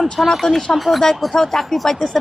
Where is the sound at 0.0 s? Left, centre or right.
Centre.